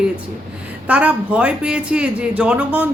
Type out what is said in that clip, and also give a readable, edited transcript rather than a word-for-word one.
পেয়েছে। তারা ভয় পেয়েছে যে জনগণ।